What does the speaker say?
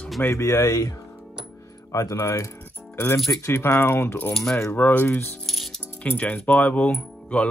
Maybe a, I don't know, Olympic £2 or Mary Rose, King James Bible. We've got a